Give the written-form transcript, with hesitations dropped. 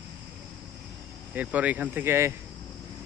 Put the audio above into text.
এরপর এখান থেকে।